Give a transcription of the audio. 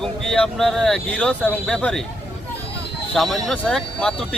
এবং কি আপনার গিরস এবং ব্যাপারী সামান্য চেক মাত্র।